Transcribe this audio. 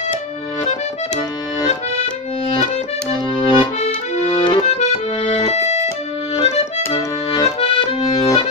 (no speech)